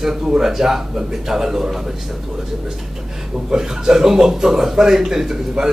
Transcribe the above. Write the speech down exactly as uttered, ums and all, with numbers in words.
Magistratura già balbettava allora la magistratura, è sempre stata un qualcosa non molto trasparente, visto che si parla.